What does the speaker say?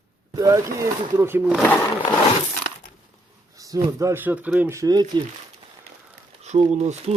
Так, и эти трохи мы. Все, дальше откроем еще эти. Что у нас тут?